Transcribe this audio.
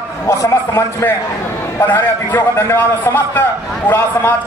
और समस्त मंच में पधारे अतिथियों का धन्यवाद और समस्त उरांव समाज।